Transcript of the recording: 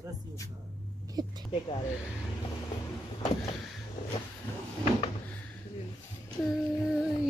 Ketdik.